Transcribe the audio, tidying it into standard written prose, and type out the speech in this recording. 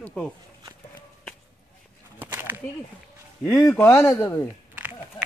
ঠিক আছে। কি কয় না যাবে।